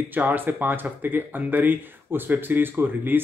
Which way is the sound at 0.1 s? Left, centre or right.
Right.